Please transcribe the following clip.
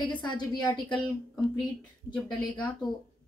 के साथ जब ये आर्टिकल कंप्लीट जब डलेगा तो।